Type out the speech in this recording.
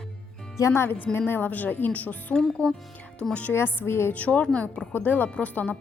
Я навіть змінила вже іншу сумку, тому що я своєю чорною проходила просто на.